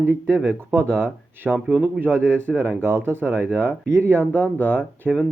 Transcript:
Ligde ve kupada şampiyonluk mücadelesi veren Galatasaray'da bir yandan da Kevin